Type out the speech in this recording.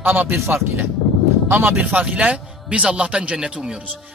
Ama bir fark ile. Ama bir fark ile biz Allah'tan cenneti umuyoruz.